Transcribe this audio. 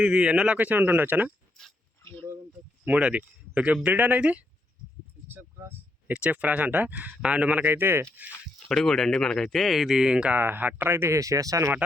ఇది ఎన్నో లొకేషన్ ఉంటుండొచ్చనా? మూడోది. ఓకే, బ్రీడ్ అనేది HF cross అంట. అండ్ మనకైతే పొడి కూడా అండి. మనకైతే ఇది ఇంకా హట్టర్ అయితే చేస్తా అనమాట.